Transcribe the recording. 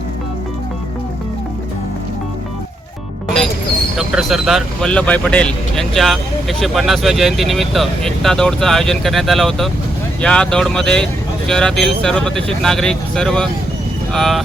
Doctor Sardar Vallabhbhai Patel यांच्या 150व्या जयंतीनिमित्त एकता दौडचं आयोजन करण्यात आलं होतं. या दौडमध्ये शहरातील सर्व प्रतिष्ठित नागरिक, सर्व